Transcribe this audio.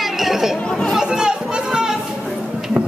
It wasn't us, it wasn't us.